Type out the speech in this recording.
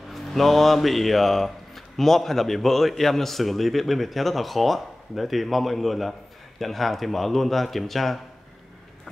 Nó bị móp hay là bị vỡ, em xử lý bên Viettel rất là khó. Đấy thì mong mọi người là nhận hàng thì mở luôn ra kiểm tra.